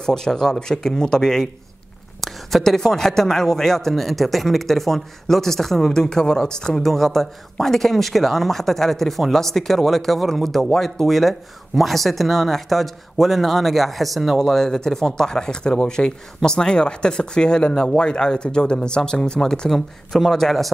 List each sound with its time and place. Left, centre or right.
0.0 s a man's voice: centre
19.7 s a man's voice: centre